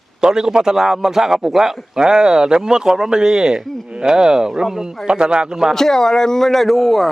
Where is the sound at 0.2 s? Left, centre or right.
Right.